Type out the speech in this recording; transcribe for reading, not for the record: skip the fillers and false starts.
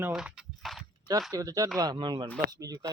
હોય ચરતી હોય તો ચરવા મન બસ, બીજું કાંઈ.